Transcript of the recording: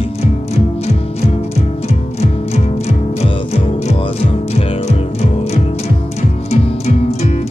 Otherwise I'm paranoid.